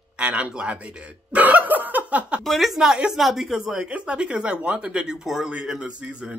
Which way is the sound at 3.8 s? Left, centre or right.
Right.